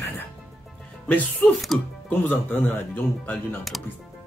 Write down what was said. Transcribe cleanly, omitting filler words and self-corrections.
Canada. Mais sauf que, comme vous entendez dans la vidéo, on vous parle d'une entreprise.